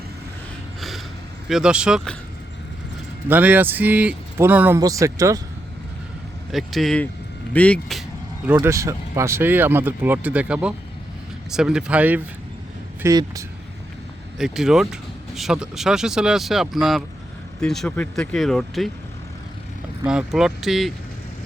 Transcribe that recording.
প্রিয় দর্শক, দাঁড়িয়ে আছি 15 নম্বর সেক্টর, একটি বিগ রোডের পাশেই আমাদের প্লটটি দেখাবো। 75 ফিট একটি রোড সরাসরি চলে আসে আপনার 300 ফিট থেকে এই রোডটি। আপনার প্লটটি।